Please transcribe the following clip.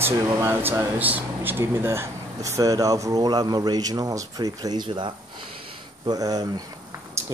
Two of my motos, which gave me the third overall over my regional. I was pretty pleased with that. But.